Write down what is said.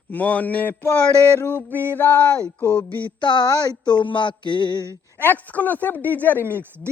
মনে পড়ে রুবি রায় কবিতায় তোমাকে। Exclusive DJ remix.